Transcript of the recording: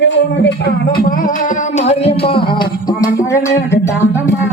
உனக்கு தானம்மா மாரியம்மா, மாமன் மகன் எனக்கு தானம்மா.